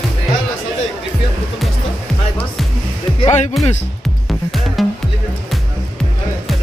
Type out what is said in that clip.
Hi, boss. Hi, Bulus.